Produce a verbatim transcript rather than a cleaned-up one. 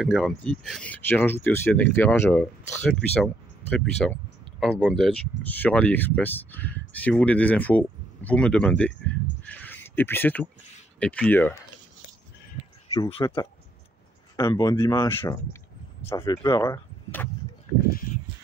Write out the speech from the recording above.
Garantie. J'ai rajouté aussi un éclairage très puissant, très puissant, off bondage sur AliExpress. Si vous voulez des infos, vous me demandez. Et puis c'est tout. Et puis, euh, je vous souhaite un bon dimanche. Ça fait peur, hein.